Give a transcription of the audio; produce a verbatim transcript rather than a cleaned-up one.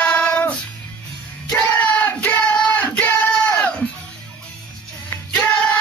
Get out, get out, get out! Get